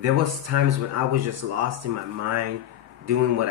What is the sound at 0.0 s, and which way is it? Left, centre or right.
Speech, right.